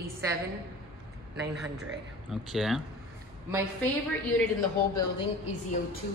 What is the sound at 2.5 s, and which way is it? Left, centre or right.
Speech, centre.